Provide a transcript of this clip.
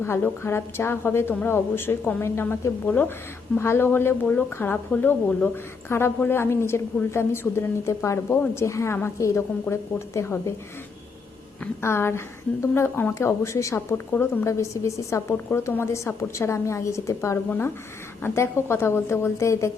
ভালো খারাপ যা হবে তোমরা অবশ্যই কমেন্ট আমাকে বলো। ভালো হলে বলো, খারাপ হলেও বলো। খারাপ হলে আমি নিজের ভুলটা আমি শুধরে নিতে পারবো যে হ্যাঁ, আমাকে এরকম করে করতে হবে। আর তোমরা আমাকে অবশ্যই সাপোর্ট করো, তোমরা বেশি বেশি সাপোর্ট করো, তোমাদের সাপোর্ট ছাড়া আমি এগিয়ে যেতে পারবো না। আর দেখো কথা বলতে বলতে।